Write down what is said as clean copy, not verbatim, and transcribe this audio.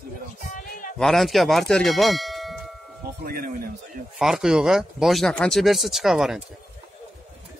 Variantga, barterga bormi? Xohlagan o'ynaymiz aka. Farqi yo'q, a? Boshidan qancha bersa chiqadi variantga?